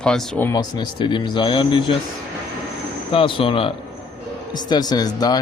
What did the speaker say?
Pulse olmasını istediğimizi ayarlayacağız. Daha sonra isterseniz daha